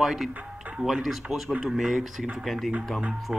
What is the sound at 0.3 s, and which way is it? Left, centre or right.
Music, right.